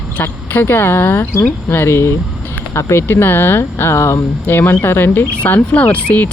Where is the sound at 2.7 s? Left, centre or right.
Left.